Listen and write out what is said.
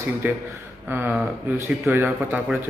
আইসিইউতে শিফট হয়ে যাওয়ার পর তারপরে।